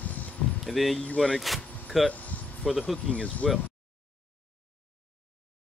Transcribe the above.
And then you want to cut for the hooking as well.